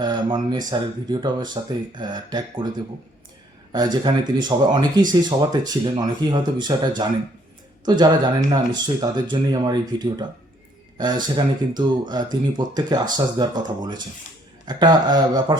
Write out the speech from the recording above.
মাননীয় স্যারের ভিডিওটাও এর সাথে ট্যাগ করে দেব, যেখানে তিনি সবাই, অনেকেই সেই সভাতে ছিলেন, অনেকেই হয়তো বিষয়টা জানেন, তো যারা জানেন না নিশ্চয়ই তাদের জন্যই আমার এই ভিডিওটা। সেখানে কিন্তু তিনি প্রত্যেককে আশ্বাস দেওয়ার কথা বলেছেন। একটা ব্যাপার।